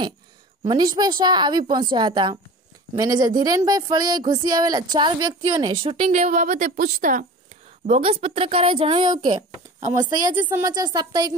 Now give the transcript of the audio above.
મનીષભાઈ શાહ આવી પહોંચ્યા હતા. મેનેજર ધીરેનભાઈ ફળિયાએ ઘૂસી આવેલા ચાર વ્યક્તિઓને શૂટિંગ લેવા બાબતે પૂછતા બોગસ પત્રકારે જણાવ્યું કે અમે સયાજી સમાચાર સાપ્તાહિક.